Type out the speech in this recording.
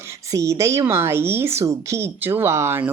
സീതയുമായി സുഖിച്ചു വാണു.